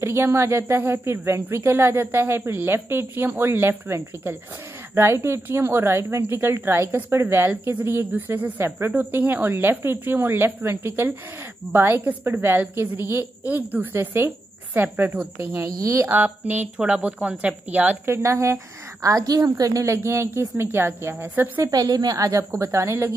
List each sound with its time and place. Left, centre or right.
0.0 s a woman's voice: right
15.6 s a woman's voice: right
16.1 s a woman's voice: right
18.0 s a woman's voice: right
20.1 s a woman's voice: right
21.6 s a woman's voice: right
22.4 s a woman's voice: right
22.7 s a woman's voice: right